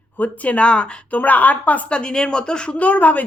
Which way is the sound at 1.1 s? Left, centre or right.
Left.